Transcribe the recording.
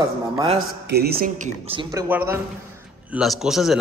Las mamás que dicen que siempre guardan las cosas de la